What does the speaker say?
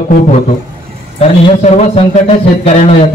खूप होतो, कारण हे सर्व संकट शेतकऱ्यांना येतात.